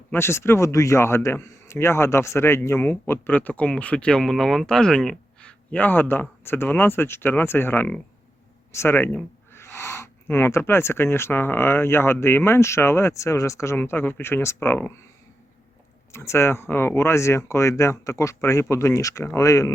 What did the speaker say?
Значить, з приводу ягоди. Ягода в середньому, от при такому суттєвому навантаженні, ягода — це 12-14 грамів в середньому. Ну, трапляється, звісно, ягоди і менше, але це вже, скажімо так, виключення з правил. Це у разі, коли йде також перегиб плодоніжки. Але